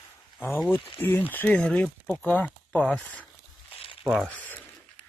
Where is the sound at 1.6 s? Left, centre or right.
Centre.